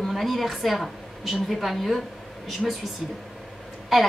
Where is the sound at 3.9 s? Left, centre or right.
Centre.